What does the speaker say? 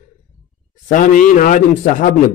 सामीन, आज हम साहब ने।